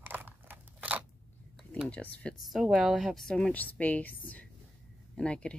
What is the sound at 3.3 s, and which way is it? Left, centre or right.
Speech, centre.